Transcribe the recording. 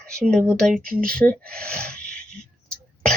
Şimdi bu da üçüncüsü.